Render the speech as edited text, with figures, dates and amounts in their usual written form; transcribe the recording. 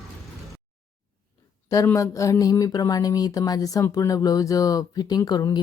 तर मग नेहमीप्रमाणे मी इथं माझं संपूर्ण ब्लाऊज फिटिंग करून घेतलं.